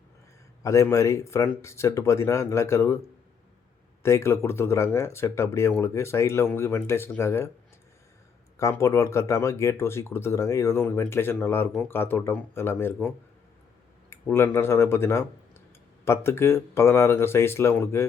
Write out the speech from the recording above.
அதே மாதிரி front set பார்த்தீங்கன்னா நிலக்கதவு தேக்கில் கொடுத்துருக்குறாங்க. செட் அப்படியே உங்களுக்கு சைடில் உங்களுக்கு வென்டிலேஷனுக்காக காம்பவுண்ட் வால் கட்டாமல் கேட் ஓசி கொடுத்துருக்குறாங்க. இது வந்து உங்களுக்கு வென்டிலேஷன் நல்லாயிருக்கும், காத்தோட்டம் எல்லாமே இருக்கும். உள்ள என்ட்ரன்ஸ் அதை பார்த்தீங்கன்னா 10க்கு 16ங்கிற சைஸில் உங்களுக்கு.